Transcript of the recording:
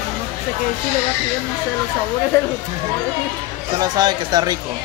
No sé qué decirle, va, que yo no sé los sabores de los pollos. Solo sabe que está rico.